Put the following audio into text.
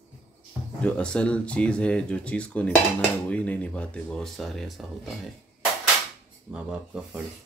जो असल चीज़ है, जो चीज़ को निभाना है, वही नहीं निभाते। बहुत सारे ऐसा होता है। माँ बाप का फ़र्ज़।